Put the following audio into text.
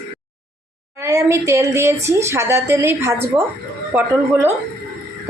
কড়াই আমি তেল দিয়েছি, সাদা তেলেই ভাজবো পটলগুলো।